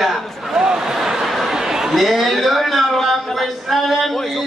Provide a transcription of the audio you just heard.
Lelo makambo esalemi.